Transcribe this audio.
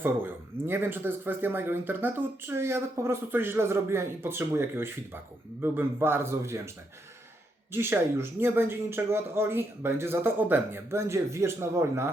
Buforują. Nie wiem, czy to jest kwestia mojego internetu, czy ja po prostu coś źle zrobiłem i potrzebuję jakiegoś feedbacku. Byłbym bardzo wdzięczny. Dzisiaj już nie będzie niczego od Oli, będzie za to ode mnie. Będzie Wieczna Wojna.